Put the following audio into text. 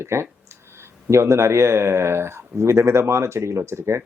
இருக்கேன். இங்கே வந்து நிறைய விதவிதமான செடிகள் வச்சுருக்கேன்.